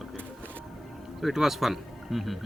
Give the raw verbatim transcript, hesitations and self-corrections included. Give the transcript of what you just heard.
So it was fun.